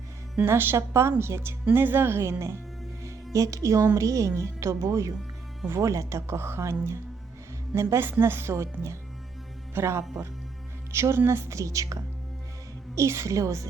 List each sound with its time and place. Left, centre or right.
0.4 s a woman's voice: right
1.7 s speech: right
3.3 s a woman's voice: right
8.2 s speech: right
9.7 s a woman's voice: right
13.0 s a woman's voice: right